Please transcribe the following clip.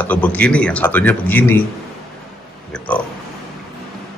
Satu begini, yang satunya begini, gitu.